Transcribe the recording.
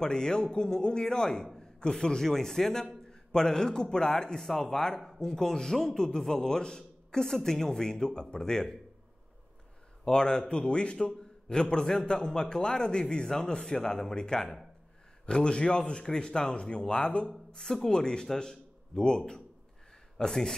Para ele como um herói que surgiu em cena para recuperar e salvar um conjunto de valores que se tinham vindo a perder. Ora, tudo isto representa uma clara divisão na sociedade americana. Religiosos cristãos de um lado, secularistas do outro. Assim.